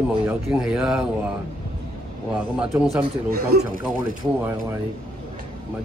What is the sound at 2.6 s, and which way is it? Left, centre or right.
Speech, centre.